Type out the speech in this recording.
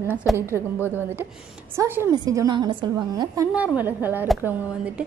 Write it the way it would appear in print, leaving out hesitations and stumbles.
சொல்லிகிட்டு இருக்கும்போது வந்துட்டு சோஷியல் மெசேஜ் ஒன்று அங்கே சொல்லுவாங்க. தன்னார்வலர்களாக இருக்கிறவங்க வந்துட்டு.